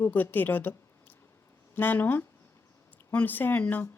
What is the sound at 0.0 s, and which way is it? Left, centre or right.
A woman's voice, left.